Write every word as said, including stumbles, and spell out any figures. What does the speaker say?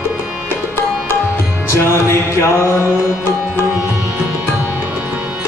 जाने क्या लोग थे।